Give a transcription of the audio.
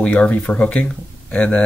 Yarvi for hooking, and